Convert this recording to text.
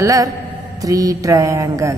Three triangle.